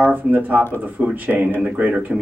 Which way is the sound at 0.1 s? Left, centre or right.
Right.